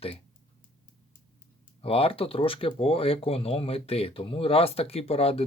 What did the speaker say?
Варто трошки поекономити. Тому раз такі поради.